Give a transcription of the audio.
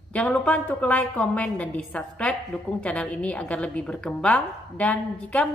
Jangan lupa untuk like, komen, dan di subscribe. Dukung channel ini agar lebih berkembang. Dan jika